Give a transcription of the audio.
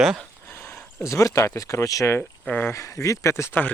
Звертайтесь, коротше, від 500 гривень.